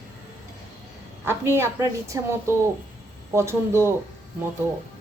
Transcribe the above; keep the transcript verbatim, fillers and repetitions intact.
আপনি আপনার ইচ্ছা মতো, পছন্দ মতো।